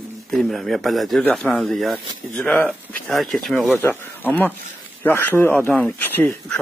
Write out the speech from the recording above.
Bilmirəm, ya bələdiyyə düzəltməlidir, ya icra bitər keçmək olacaq. Amma yaşlı adam, kiçik uşaq.